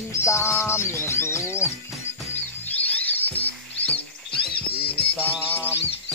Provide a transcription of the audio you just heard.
Hitam ya, Mas Bro. Hitam.